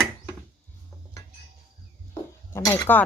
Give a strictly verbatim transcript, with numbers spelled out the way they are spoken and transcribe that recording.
สมัยก่อน